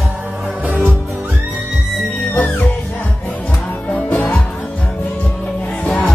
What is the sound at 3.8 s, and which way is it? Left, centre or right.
Music, left.